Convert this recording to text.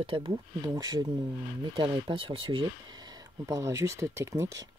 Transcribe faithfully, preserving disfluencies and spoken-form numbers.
Tabou, donc je ne m'étalerai pas sur le sujet. On parlera juste technique.